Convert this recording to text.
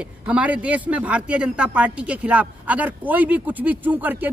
हमारे देश में भारतीय जनता पार्टी के खिलाफ अगर कोई भी कुछ भी चूं करके।